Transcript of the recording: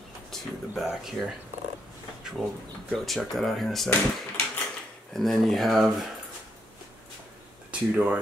To the back here, which we'll go check that out here in a second. And then you have the two doors.